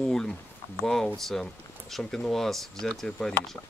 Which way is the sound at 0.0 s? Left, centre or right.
Centre.